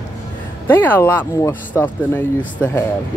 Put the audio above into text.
They got a lot more stuff than they used to have.